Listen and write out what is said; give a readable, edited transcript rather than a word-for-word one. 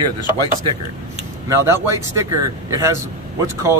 Here, this white sticker. Now that white sticker, it has what's called